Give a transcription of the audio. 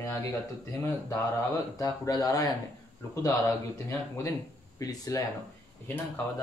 මෙයාගේ ගත්තොත් එහෙම ධාරාව ඉතා කුඩා ධාරා යන්නේ. ලොකු ධාරාවක් ගියොත් එහෙම එයා මොකද වෙන්නේ? පිලිස්සලා යනවා. එහෙනම් කවදා